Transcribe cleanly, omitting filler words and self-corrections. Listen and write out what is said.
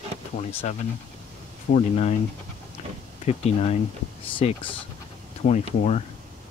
27, 49, 59, 6, 24.